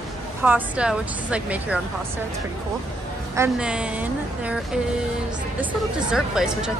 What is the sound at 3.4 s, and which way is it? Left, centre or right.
Speech, centre.